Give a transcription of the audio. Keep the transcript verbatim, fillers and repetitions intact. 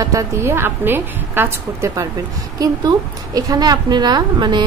দিয়ে আপনি কাজ করতে পারবেন। কিন্তু এখানে আপনারা মানে।